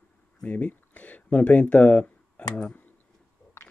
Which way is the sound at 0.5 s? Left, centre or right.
Left.